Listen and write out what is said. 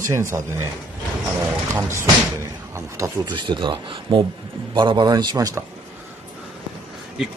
センサーでね、感知するんでね、2つ映してたら、もうバラバラにしました。1